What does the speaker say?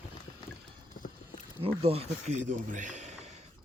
Ну да, такий добрий.